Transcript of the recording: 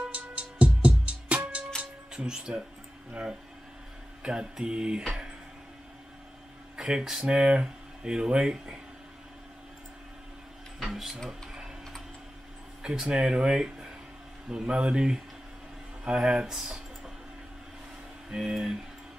Two step. Alright. Got the kick snare 808. What's up? Kick snare 808, little melody, hi-hats, and